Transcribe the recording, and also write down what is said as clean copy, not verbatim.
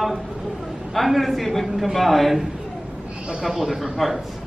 I'm going to see if we can combine a couple of different parts.